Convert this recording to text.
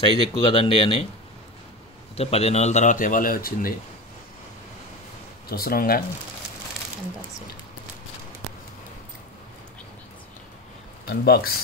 Size ఎక్కువ కదండి అని. అయితే 15 రోజుల తర్వాత ఇవాళే వచ్చింది. చూస్తున్నాంగా అన్బాక్స్.